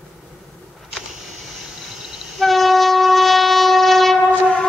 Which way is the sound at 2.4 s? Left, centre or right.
Centre.